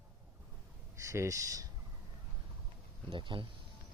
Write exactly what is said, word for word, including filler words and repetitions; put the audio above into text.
শেষ। দেখেন।